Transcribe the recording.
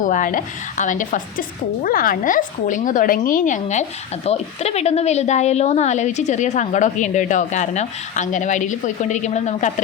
പോവാണ്. അവന്റെ ഫസ്റ്റ് സ്കൂളാണ്. സ്കൂളിങ് തുടങ്ങി ഞങ്ങൾ. അപ്പോൾ ഇത്ര പെട്ടെന്ന് വലുതായല്ലോ എന്ന് ആലോചിച്ച് ചെറിയ സങ്കടമൊക്കെ ഉണ്ട് കേട്ടോ. കാരണം അംഗനവാടിയിൽ പോയിക്കൊണ്ടിരിക്കുമ്പോൾ നമുക്ക് അത്ര